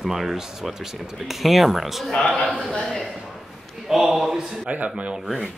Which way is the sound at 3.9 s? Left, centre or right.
Centre.